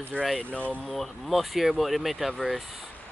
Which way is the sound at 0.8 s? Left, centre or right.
Centre.